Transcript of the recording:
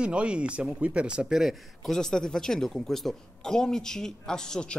Noi siamo qui per sapere cosa state facendo con questo Comici Associati.